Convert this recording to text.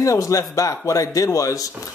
That was left back, what I did was,